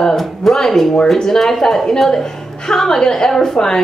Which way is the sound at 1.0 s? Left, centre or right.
Centre.